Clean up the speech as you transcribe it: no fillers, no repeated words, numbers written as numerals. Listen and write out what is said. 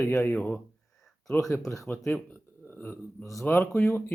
Я його трохи прихватив зваркою.